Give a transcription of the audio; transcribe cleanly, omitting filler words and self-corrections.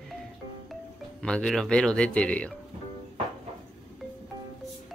マグロベロ出てるよ。